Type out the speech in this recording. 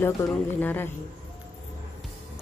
करून घेणार आहे.